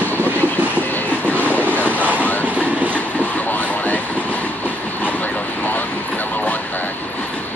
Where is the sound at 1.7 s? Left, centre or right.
Left.